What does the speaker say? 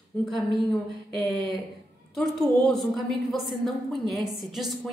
Um caminho tortuoso, um caminho que você não conhece, desconhece.